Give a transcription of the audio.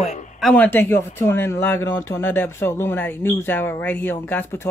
I want to thank you all for tuning in and logging on to another episode of Illuminati News Hour right here on Gospel.